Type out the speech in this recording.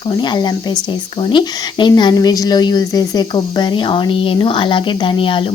అల్లం పేస్ట్ వేసుకొని నేను నాన్ వెజ్లో యూజ్ చేసే కొబ్బరి, ఆనియన్, అలాగే ధనియాలు.